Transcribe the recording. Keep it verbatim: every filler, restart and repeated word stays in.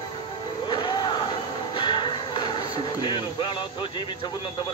సుగ్రీవుడు. ప్రాణాలతో జీవించి ఉన్నంత.